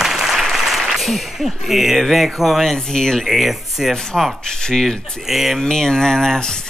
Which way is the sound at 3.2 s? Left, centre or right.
Centre.